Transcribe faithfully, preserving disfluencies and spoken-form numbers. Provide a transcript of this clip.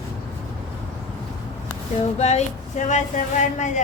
તો ભાવિક સવાર સવારમાં જ.